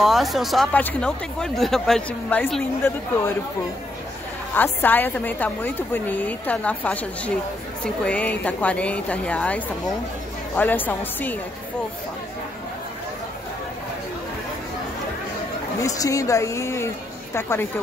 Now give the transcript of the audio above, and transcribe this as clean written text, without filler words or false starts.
Mostram só a parte que não tem gordura, a parte mais linda do corpo. A saia também tá muito bonita, na faixa de 50, 40 reais, tá bom? Olha essa oncinha, que fofa. Vestindo aí até 41.